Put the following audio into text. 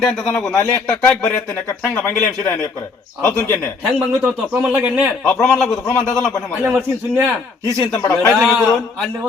দেন তো লাগবো, নাহলে একটা কাক বাড়ি একটা ঠ্যাংটা ভাঙিলে আমি সিধা এনে করে ভাবছুন কেনে? ঠ্যাং ভাঙলে তো প্রমাণ লাগে না। হ্যাঁ, প্রমাণ লাগবো তো, প্রমাণ দেওয়া লাগবে না। আনে আমার চিন শুনিয়া। কি চিন্তা বড় ফাইজলামি করুন। আনে।